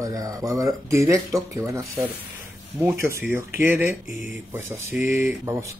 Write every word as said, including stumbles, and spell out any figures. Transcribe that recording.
Para poder ver directos, que van a ser muchos si Dios quiere, y pues así vamos.